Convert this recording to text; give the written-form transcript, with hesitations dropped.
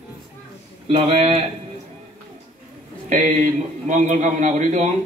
Loge ei mongol kamona guri dong.